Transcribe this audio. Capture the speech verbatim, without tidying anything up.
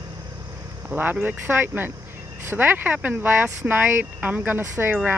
A lot of excitement. So that happened last night, I'm gonna say around